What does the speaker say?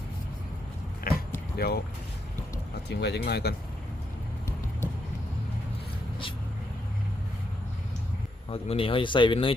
เดี๋ยว เอาทิ้งไว้จักหน่อยก่อน มื้อนี้เราจะใส่เป็นเนย